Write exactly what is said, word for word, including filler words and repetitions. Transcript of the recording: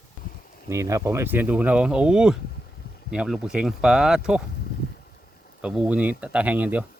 นี่นะครับผม FC ดูนะครับผมโอ้ย นี่ครับลูกปลาเข็งปลาทุ ปลาบูนี่ตาแหงอย่างเดียว